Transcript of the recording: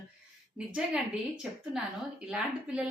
నిజంగా అండి చెప్తున్నాను, ఇలాంటి పిల్లలు.